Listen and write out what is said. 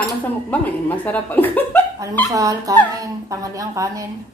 Sa mukbang eh. Masarap ang Almusal, kanin, tanghaliang kanin.